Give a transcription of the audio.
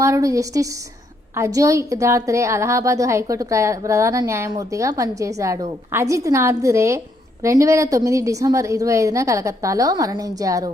కుమారుడు జస్టిస్ అజోయ్ నాథ్ రే అలహాబాద్ హైకోర్టు ప్రధాన న్యాయమూర్తిగా పనిచేశాడు. అజిత్ నాథ్ రే 2009 డిసెంబర్ 25న కలకత్తాలో మరణించారు.